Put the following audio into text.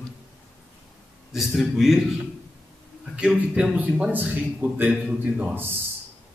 Distribuir aquilo que temos de mais rico dentro de nós.